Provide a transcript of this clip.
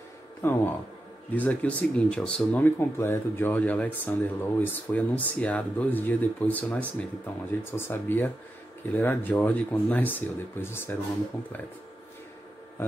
Então, ó, diz aqui o seguinte, ó, seu nome completo, George Alexander Lewis, foi anunciado 2 dias depois do seu nascimento. Então, a gente só sabia que ele era George quando nasceu, depois disseram o nome completo.